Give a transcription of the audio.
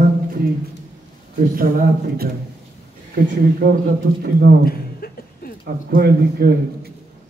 Davanti questa lapide che ci ricorda tutti noi, a quelli che